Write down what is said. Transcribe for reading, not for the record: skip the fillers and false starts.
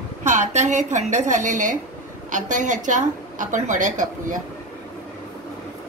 हा, आता हे थंड झालेले आहे. आता ह्याच्या आपण वड्या कापूया.